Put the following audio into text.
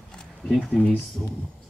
W pięknym miejscu.